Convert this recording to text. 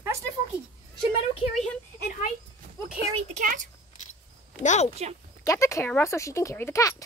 Master Forky, should Meadow carry him and I will carry the cat? No. Jump. Get the camera so she can carry the cat.